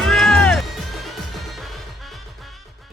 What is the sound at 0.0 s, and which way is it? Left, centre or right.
Music, centre.